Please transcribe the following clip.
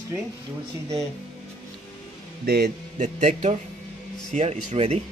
Screen, you will see the detector here is ready.